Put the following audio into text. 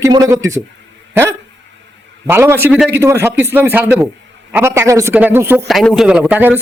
কি মনে করতেছো? হ্যাঁ, ভালোবাসি বিদায় কি তোমার সব কিছু আমি ছাড় দেবো? আবার টাকা রয়েছে কেন? একদম চোখ টাইনে উঠে গেলাম, টাকা।